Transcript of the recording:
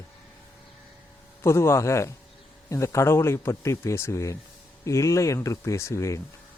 பொதுவாக இந்த கடவுளை பற்றி பேசுவேன், இல்லை என்று பேசுவேன்.